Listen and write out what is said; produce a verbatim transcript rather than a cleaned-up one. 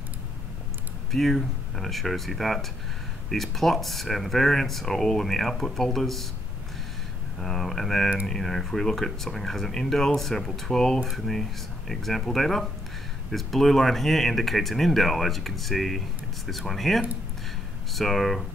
View, and it shows you that. These plots and the variants are all in the output folders. Um, and then, you know, if we look at something that has an indel, sample twelve in the example data, this blue line here indicates an indel. As you can see, it's this one here. So